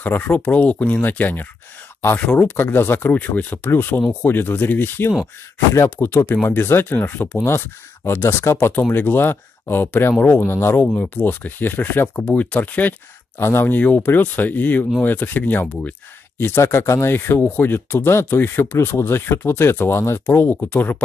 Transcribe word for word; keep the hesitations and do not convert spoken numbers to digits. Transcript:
Хорошо, проволоку не натянешь. А шуруп, когда закручивается, плюс он уходит в древесину, шляпку топим обязательно, чтобы у нас доска потом легла прям ровно, на ровную плоскость. Если шляпка будет торчать, она в нее упрется, и, ну, эта фигня будет. И так как она еще уходит туда, то еще плюс вот за счет вот этого она проволоку тоже